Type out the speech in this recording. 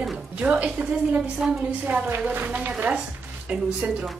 Yo este test de la pisada me lo hice alrededor de un año atrás en un centro.